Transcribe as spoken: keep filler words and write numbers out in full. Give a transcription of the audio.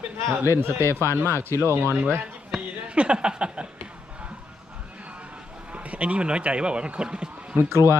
เล่นสเตฟานมากชิโร่งอนเว้ย ไอ้นี่มันน้อยใจเปล่าวะมันคน มันกลัว